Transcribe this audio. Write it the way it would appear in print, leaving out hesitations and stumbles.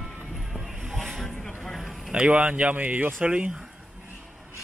Ahí van Yami y Jocelyn.